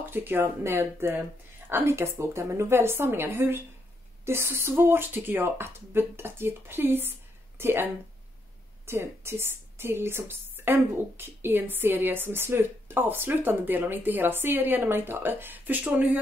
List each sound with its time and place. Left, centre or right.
0.0 s speech: right